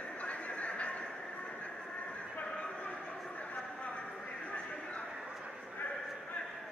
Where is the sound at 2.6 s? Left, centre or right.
Left.